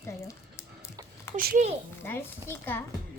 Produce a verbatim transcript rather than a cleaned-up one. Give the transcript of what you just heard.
있어요. 호시. 날씨가.